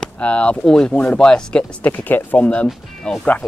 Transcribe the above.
I've always wanted to buy a sticker kit from them, or graphic